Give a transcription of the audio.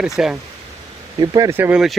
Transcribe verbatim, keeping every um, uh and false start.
Перся. І перся величезна.